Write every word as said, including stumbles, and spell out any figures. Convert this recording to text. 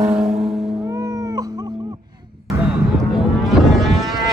(no speech)